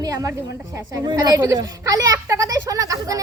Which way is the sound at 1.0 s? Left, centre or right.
Right.